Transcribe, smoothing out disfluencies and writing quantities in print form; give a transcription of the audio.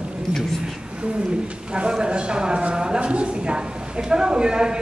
Giusto. Quindi la cosa, lasciamo la parola alla musica, e però voglio darvi